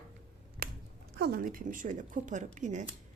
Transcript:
Kalan ipimi şöyle koparıp yine.